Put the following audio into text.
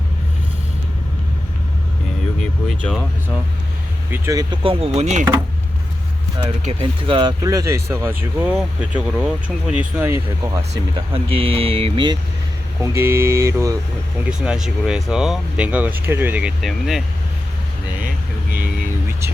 예, 여기 보이죠? 그래서 위쪽에 뚜껑 부분이 이렇게 벤트가 뚫려져 있어 가지고 이쪽으로 충분히 순환이 될 것 같습니다. 환기 및 공기순환식으로 해서 냉각을 시켜줘야 되기 때문에, 네, 여기 위치.